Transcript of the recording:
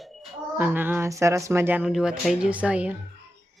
અને સરસ મજાનું જુઓ થઈ ગયું છે અહીંયા.